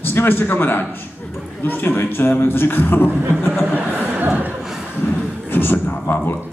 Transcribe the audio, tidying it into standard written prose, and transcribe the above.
S kým ještě kamarádíš? No s tím vejcem, jak jsi říkal. Co se dává, vole?